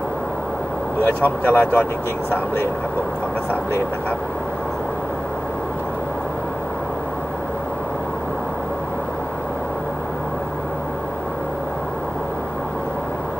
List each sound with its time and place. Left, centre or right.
1.0 s speech: left